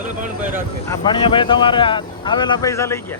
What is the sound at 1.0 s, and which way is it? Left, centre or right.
Speech, centre.